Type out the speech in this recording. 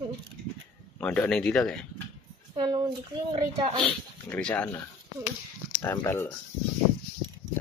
Mondok ning ndi to kae? Ngono ndi kuwi ngricaan. Ngricaan. Tempel.